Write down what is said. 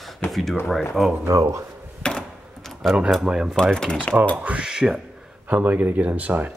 If you do it right. Oh no. I don't have my M5 keys. Oh shit. How am I going to get inside?